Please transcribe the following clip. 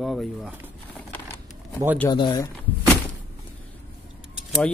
वाह भाई वाह, बहुत ज़्यादा है।